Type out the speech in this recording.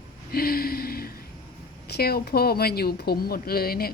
แข้วพ่อมาอยู่ผมหมดเลยเนี่ย